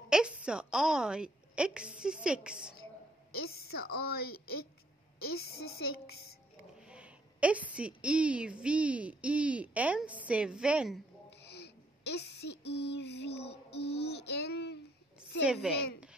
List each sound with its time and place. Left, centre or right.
0.1 s a woman's voice: centre
3.7 s a woman's voice: left
5.8 s a woman's voice: left
6.8 s a woman's voice: centre
11.2 s a sound: left
13.5 s child singing: left
15.4 s a woman's voice: centre